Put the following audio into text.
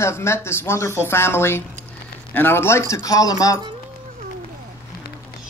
Have met this wonderful family, and I would like to call them up.